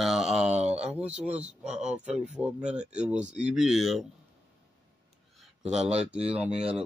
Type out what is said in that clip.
Now, what was my favorite for a minute? It was EBL. Because I liked the, you know what I mean,